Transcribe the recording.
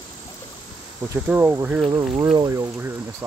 Which if they're over here, they're really over here in this